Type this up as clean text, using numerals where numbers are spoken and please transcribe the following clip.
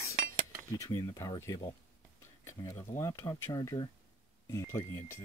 Between the power cable coming out of the laptop charger and plugging into